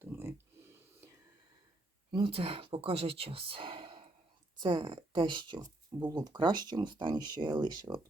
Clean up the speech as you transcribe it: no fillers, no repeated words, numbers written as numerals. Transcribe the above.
Думаю. Ну, це покаже час. Це те, що було в кращому стані, що я лишила.